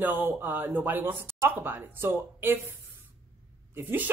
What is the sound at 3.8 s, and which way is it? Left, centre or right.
Speech, right.